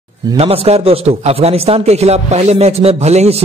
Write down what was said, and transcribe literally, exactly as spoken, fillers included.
नमस्कार दोस्तों, अफगानिस्तान के खिलाफ पहले मैच में भले ही।